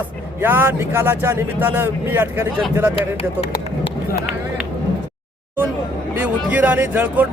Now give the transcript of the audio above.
या निकालाच्या निमित्तानं मी या ठिकाणी जनतेला त्या ठिकाणी देतो. मी उदगीर आणि जळकोट.